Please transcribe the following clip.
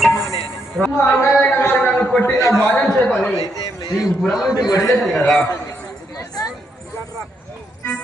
అన్నయ్య నన్ను కొట్టి నా భార్యను చేపని ఈ పురం నుంచి వదిలేశాను కదా.